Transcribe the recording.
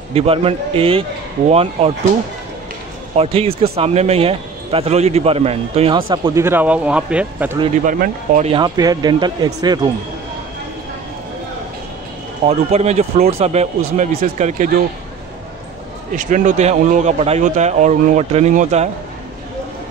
Department A, 1 और 2, और ठीक इसके सामने में ही है पैथोलॉजी डिपार्टमेंट। तो यहाँ से आपको दिख रहा होगा वहाँ पे है पैथोलॉजी डिपार्टमेंट और यहाँ पे है dental x ray room. और ऊपर में जो फ्लोर सब है उसमें विशेष करके जो स्टूडेंट होते हैं उन लोगों का पढ़ाई होता है और उन लोगों का ट्रेनिंग होता है।